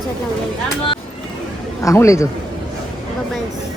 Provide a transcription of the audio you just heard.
આ શું લીધું? બબલ્સ.